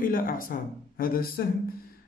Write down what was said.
إلى أعصاب. هذا السهم.